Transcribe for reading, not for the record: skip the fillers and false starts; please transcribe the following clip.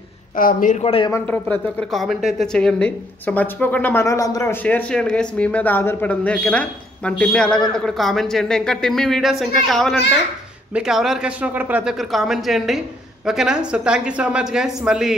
మీరు కూడా ఏమంటారు ప్రతి ఒక్కరు కామెంట్ అయితే చేయండి. సో మర్చిపోకుండా మన వాళ్ళందరూ షేర్ చేయండి గైస్, మీ మీద ఆధారపడి ఉంది, ఓకేనా. మన టిమ్మీ ఎలాగుందో కూడా కామెంట్ చేయండి. ఇంకా టిమ్మీ వీడియోస్ ఇంకా కావాలంటే మీకు ఎవరెవరికి ఇష్టమో కూడా ప్రతి ఒక్కరు కామెంట్ చేయండి, ఓకేనా. So thank you so much guys. మళ్ళీ.